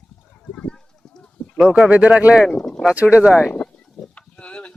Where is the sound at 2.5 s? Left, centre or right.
Centre.